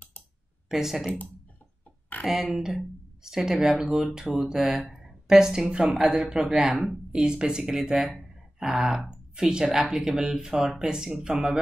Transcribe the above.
Page setting, and straight away I will go to the pasting from other program is basically the feature applicable for pasting from a